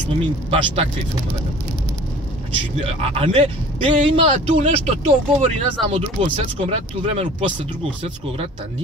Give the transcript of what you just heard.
Smo mi baš takve filmove napravili. Znači, a ne, ima tu nešto, to govori, ne znam, o Drugom svjetskom ratu, u vremenu posle Drugog svjetskog rata.